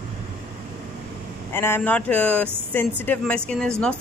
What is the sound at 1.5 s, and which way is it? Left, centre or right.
A woman's voice, centre.